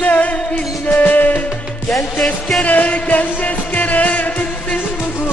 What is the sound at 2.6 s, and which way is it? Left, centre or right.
Music, left.